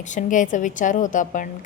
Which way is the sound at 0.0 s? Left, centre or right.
Left.